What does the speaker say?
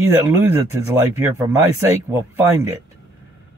He that loseth his life here for my sake will find it.